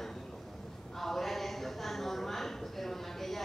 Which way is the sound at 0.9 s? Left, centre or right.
Centre.